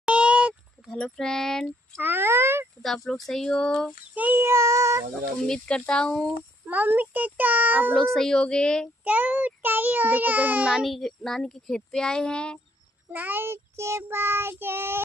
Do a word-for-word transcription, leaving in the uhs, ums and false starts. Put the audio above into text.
तो hello friend, तो आप लोग सही हो? तो उम्मीद करता हूँ मम्मी आप लोग सही होगे। देखो तो हम नानी नानी के खेत पे आए हैं।